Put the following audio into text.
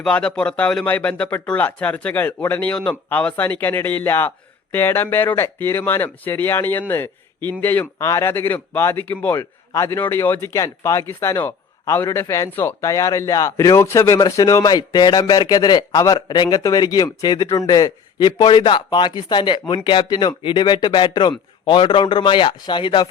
വിവാദ പുറത്താവലുമായി ബന്ധപ്പെട്ടുള്ള ചർച്ചകൾ ഉടനെയൊന്നും അവസാനിക്കാനിടയില്ല. തേർഡ് അമ്പയറുടെ തീരുമാനം ശരിയാണ് എന്ന് ഇന്ത്യയും ആരാധകരും വാദിക്കുമ്പോൾ അതിനോട് യോജിക്കാൻ പാകിസ്ഥാനോ അവരുടെ ഫാൻസോ തയ്യാറല്ല. രൂക്ഷ വിമർശനവുമായി തേർഡ് അമ്പയർക്കെതിരെ അവർ രംഗത്ത് വരികയും ചെയ്തിട്ടുണ്ട്. ഇപ്പോഴിതാ പാകിസ്ഥാന്റെ മുൻ ക്യാപ്റ്റനും ഇടിവെട്ട് ബാറ്ററും ഓൾറൗണ്ടറുമായ ഷാഹിദ്.